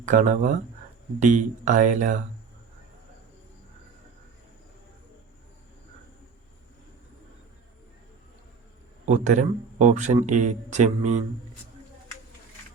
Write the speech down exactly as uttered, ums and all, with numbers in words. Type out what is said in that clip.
കണവ, ഡി അയല. ഉത്തരം ഓപ്ഷൻ എ ചെമ്മീൻ.